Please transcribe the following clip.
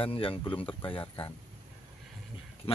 Yang belum terbayarkan.